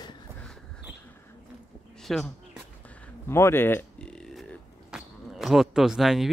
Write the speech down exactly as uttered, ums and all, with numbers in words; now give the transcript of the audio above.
Все. Море, вот то здание.